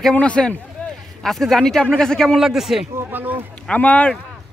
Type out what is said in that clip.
কেমন আছেন? আজকে জার্নিটা আপনার কাছে কেমন লাগতেছে? আমার।